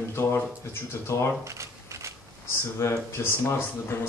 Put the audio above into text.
Shkrimtarë e qytetarë, si dhe pjesëmarrës në.